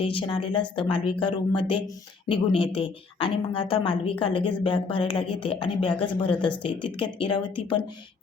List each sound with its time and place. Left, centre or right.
0.0 s a woman's voice: centre